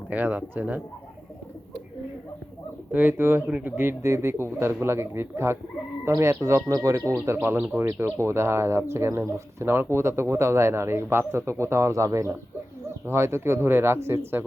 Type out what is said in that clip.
দেখা যাচ্ছে না। তো এই তো এখন একটু গ্রিড দিয়ে দিই কবুতরগুলোকে, গ্রিড খাক। তো আমি এত যত্ন করে কবুতর পালন করি, তো কবুতর হারা যাচ্ছে কেন আমি বুঝতেছি না। আমার কবুতর তো কোথাও যায় না, আর এই বাচ্চা তো কোথাও আর যাবে না, হয়তো কেউ ধরে রাখছে ইচ্ছা।